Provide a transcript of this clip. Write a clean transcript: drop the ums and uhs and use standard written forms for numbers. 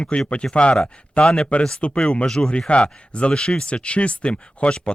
Потіфара, та не переступив межу гріха, залишився чистим, хоч.